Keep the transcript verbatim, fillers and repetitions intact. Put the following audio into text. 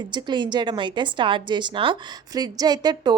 Fridge clean చేయడం అయితే start చేసిన. ఫ్రిడ్జ్ అయితే.